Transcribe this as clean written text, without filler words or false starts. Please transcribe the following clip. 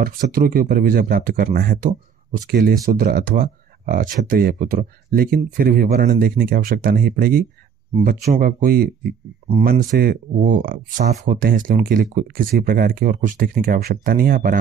और शत्रु के ऊपर विजय प्राप्त करना है तो उसके लिए शूद्र अथवा क्षत्रिय पुत्र। लेकिन फिर भी वर्ण देखने की आवश्यकता नहीं पड़ेगी। बच्चों का कोई मन से वो साफ होते हैं, इसलिए उनके लिए किसी प्रकार की और कुछ देखने की आवश्यकता नहीं है। आप आराम।